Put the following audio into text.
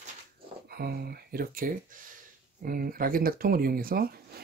이렇게 락앤락 통을 이용해서.